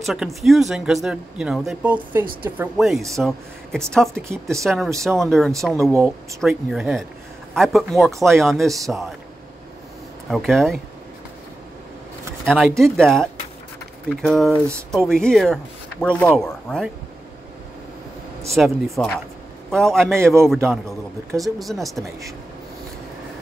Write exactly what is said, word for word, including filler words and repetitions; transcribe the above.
Are confusing because they're, you know, they both face different ways, so it's tough to keep the center of cylinder and cylinder wall straight in your head. I put more clay on this side, okay? And I did that because over here we're lower, right? seventy-five. Well, I may have overdone it a little bit because it was an estimation.